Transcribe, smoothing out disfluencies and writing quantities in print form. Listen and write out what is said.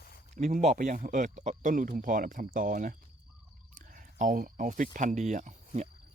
นี่ผมบอกไปยังต้นอุทุมพรเอาไปทำตอนะ เอาฟิกพันธุ์ดีอ่ะเนี่ย